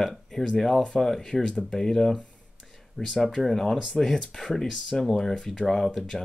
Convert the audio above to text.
Here's the alpha, here's the beta receptor, and honestly, it's pretty similar if you draw out the